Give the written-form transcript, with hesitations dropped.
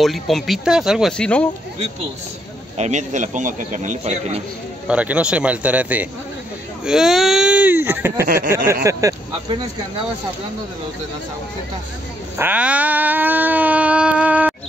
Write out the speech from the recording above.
Pompitas, algo así, ¿no? Ripples. A ver, mientras te la pongo acá, carnal, para que no. Para que no se maltrate. ¡Ey! Apenas que andabas hablando de los de las agujetas. ¡Ah!